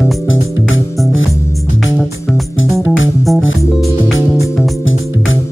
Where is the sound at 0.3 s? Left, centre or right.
Left.